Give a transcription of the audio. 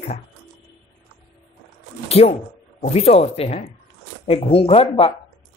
क्यों? वो भी तो औरतें हैं। एक घूंघट।